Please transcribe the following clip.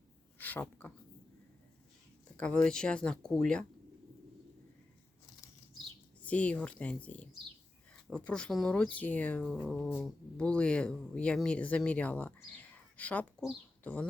Шапка. Така величезна куля цієї гортензії. В прошлому році я заміряла шапку, то вона.